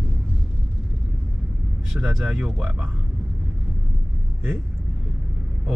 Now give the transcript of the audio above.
是在这右拐吧？诶，哦。